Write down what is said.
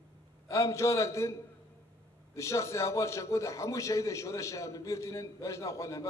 Em carek din di şexsê heval Çeko de hemû şehîdên şoreşê em bi bîr tînin, bejna xwe li hember.